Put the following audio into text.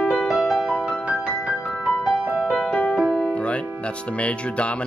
All right, that's the major dominant.